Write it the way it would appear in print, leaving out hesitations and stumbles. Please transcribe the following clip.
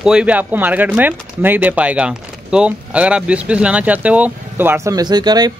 कोई भी आपको मार्केट में नहीं दे पाएगा। तो अगर आप 20 पीस लेना चाहते हो तो व्हाट्सएप मैसेज करें।